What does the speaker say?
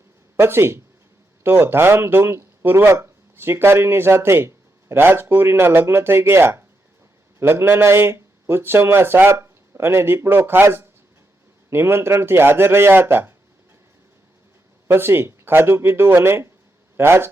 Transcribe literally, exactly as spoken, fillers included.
પછી તો ધામધૂમપૂર્વક શિકારીની સાથે રાજકુંવરીના લગ્ન થઈ ગયા. લગ્નના એ ઉત્સવમાં સાપ અને દીપડો ખાસ નિમંત્રણથી હાજર રહ્યા હતા. પછી ખાધું પીધું અને રાજ.